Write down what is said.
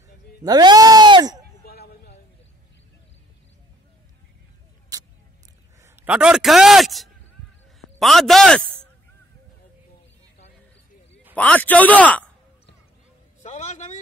Naveen Rathore catch. 5-10, 5-14।